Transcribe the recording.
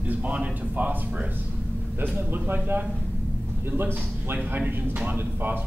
is bonded to phosphorus. Doesn't it look like that? It looks like hydrogen's bonded to phosphorus.